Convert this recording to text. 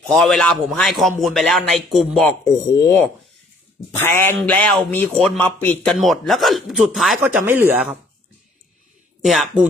พอเวลาผมให้ข้อมูลไปแล้วในกลุ่มบอกโอ้โห แพงแล้วมีคนมาปิดกันหมดแล้วก็สุดท้ายก็จะไม่เหลือครับ เนี่ยปู่